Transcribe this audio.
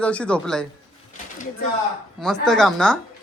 जोशी झोपलाय. मस्त काम ना.